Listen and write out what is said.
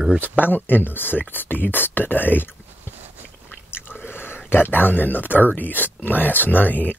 It's about in the 60s today. Got down in the 30s last night.